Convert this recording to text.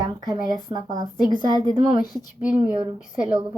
Kamerasına falan. Size güzel dedim ama hiç bilmiyorum güzel olup.